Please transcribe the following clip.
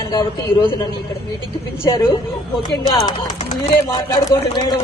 కాబట్టి ఈ రోజు నన్ను ఇక్కడ మీటింగ్కి పిలిచారు. ముఖ్యంగా మీరే మాట్లాడుకోండి మేడం.